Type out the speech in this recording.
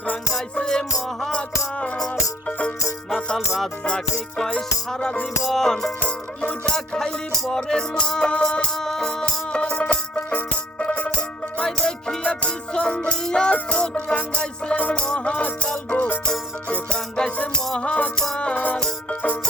রাঙ্গাইছে মহাকাল। মাতাল রাজাকে কয় সারা জীবন লুটা খাইলি পরের মাল, তাই দেখিয়া পিছন দিয়া চোখ রাঙ্গাইছে মহাকাল গো, চোখ রাঙ্গাইছে মহাকাল।